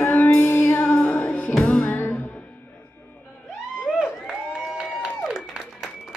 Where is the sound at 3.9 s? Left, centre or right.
Centre.